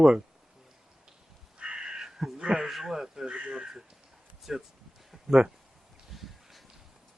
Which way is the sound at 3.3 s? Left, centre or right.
Right.